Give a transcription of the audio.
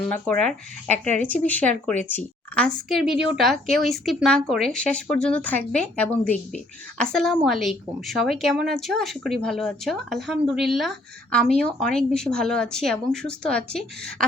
রান্না করার একটা রেসিপি শেয়ার করেছি। আজকের ভিডিওটা কেউ স্কিপ না করে শেষ পর্যন্ত থাকবে এবং দেখবে। আসসালামু আলাইকুম, সবাই কেমন আছো? আশা করি ভালো আছো। আলহামদুলিল্লাহ, আমিও অনেক বেশি ভালো আছি এবং সুস্থ আছি।